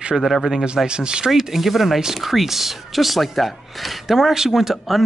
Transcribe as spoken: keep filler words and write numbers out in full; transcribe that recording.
Sure that everything is nice and straight and give it a nice crease, just like that. Then we're actually going to